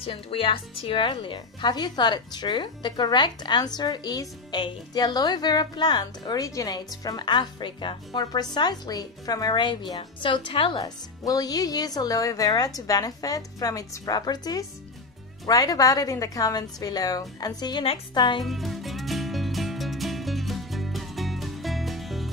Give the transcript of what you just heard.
We asked you earlier. Have you thought it through? The correct answer is A. The aloe vera plant originates from Africa, more precisely from Arabia. So tell us, will you use aloe vera to benefit from its properties? Write about it in the comments below, and see you next time!